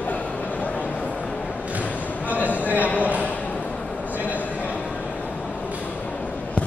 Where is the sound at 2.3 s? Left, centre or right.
Right.